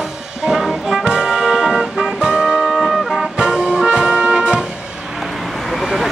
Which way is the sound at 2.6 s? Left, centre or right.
Centre.